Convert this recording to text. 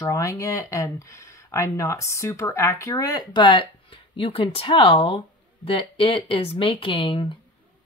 Drawing it, and I'm not super accurate, but you can tell that it is making